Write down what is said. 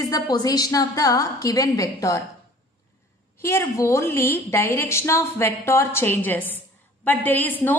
Is the position of the given vector. Here only direction of vector changes, but there is no